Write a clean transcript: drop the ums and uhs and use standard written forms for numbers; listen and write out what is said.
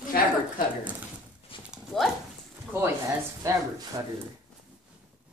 Fabric cutter. What? Koi has fabric cutter.